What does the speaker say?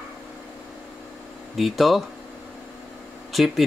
Dito, Chief.